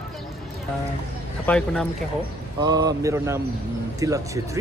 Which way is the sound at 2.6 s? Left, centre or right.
Centre.